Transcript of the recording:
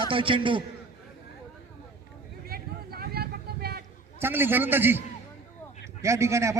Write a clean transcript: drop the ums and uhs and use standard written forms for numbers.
जातोय चेंडू. चांगली गोलंदाजी या ठिकाणी आपण.